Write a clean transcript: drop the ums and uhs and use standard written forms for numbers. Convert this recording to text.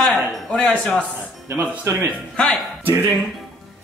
はい、お願いします。じゃあまず1人目ですね。はい。ででん。